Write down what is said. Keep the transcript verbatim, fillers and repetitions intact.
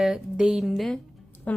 Deyimdi.